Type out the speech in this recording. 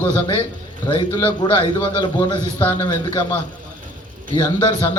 కోసమే రైతులకు కూడా 500 బోనస్ ఇస్తాను. ఎందుకమ్మా? ఈ అందరు సన్న.